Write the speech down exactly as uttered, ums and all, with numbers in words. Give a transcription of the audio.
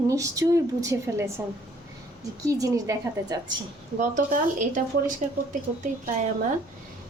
নিশ্চয়ই বুঝে ফেলেছেন যে কি জিনিস দেখাতে চাচ্ছি। গতকাল এটা পরিষ্কার করতে করতেই প্রায় আমার।